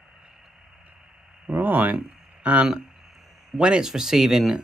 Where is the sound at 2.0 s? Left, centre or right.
Right.